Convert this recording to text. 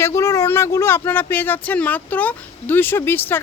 এগুলোর ওড়নাগুলো আপনারা পেয়ে যাচ্ছেন মাত্র 220 টাকা।